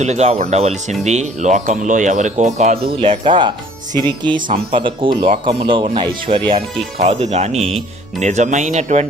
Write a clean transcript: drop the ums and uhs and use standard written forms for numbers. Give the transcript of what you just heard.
ఉండవలసింది లోకంలో ఎవరికో కాదు, లేక సిరికి సంపదకు లోకంలో ఉన్న ఐశ్వర్యానికి కాదు, కానీ నిజమైనటువంటి.